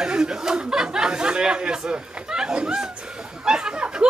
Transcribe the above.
Also leer esse.